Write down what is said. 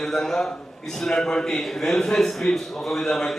విధంగా ఇస్తున్నటువంటి welfare schemes ఒక విధమైతే.